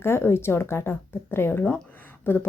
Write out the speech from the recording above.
ഒഴിച്ച് കൊടുക്കാം കേട്ടോ. അപ്പോൾ ഇത്രയേ ഉള്ളൂ. അപ്പോൾ ഇത്.